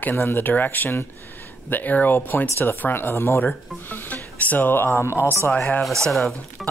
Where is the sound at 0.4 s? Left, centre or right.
Left.